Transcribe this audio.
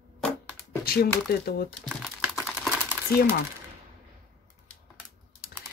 Чем вот эта вот тема.